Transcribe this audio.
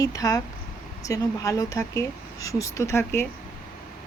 থাক, যেন ভালো থাকে, সুস্থ থাকে।